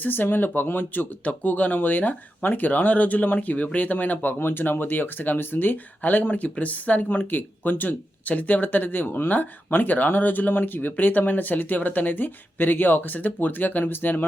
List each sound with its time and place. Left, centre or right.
0.0 s speech: left